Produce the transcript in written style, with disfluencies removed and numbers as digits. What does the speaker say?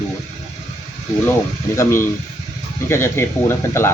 ดูโล่งอันนี้ก็มี นี่ก็จะเทปูนนะเป็นตลาด